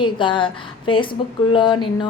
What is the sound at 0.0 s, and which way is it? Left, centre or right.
A woman's voice, left.